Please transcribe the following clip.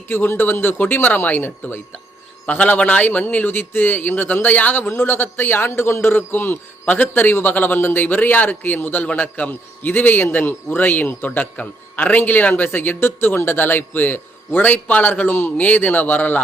கொண்டு வந்து கொடிமரமாய் நட்டு வைத்தார். பகலவனாய் மண்ணில் உதித்து இன்று தந்தையாக விண்ணுலகத்தை ஆண்டு கொண்டிருக்கும் பகுத்தறிவு பகலவன் தந்தை பெரியாருக்கு என் முதல் வணக்கம். இதுவே எந்தன் உரையின் தொடக்கம். அரங்கிலே நான் பேச எடுத்து கொண்ட தலைப்பு உழைப்பாளர்களும் மேதின வரலாறு.